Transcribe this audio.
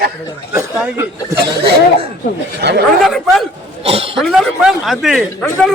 200 రూపాయలు, 200 రూపాయలు. అది. 200.